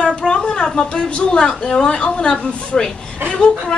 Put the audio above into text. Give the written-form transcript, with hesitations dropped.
a bra, I'm going to have my boobs all out there, right? I'm going to have them free. And they walk around.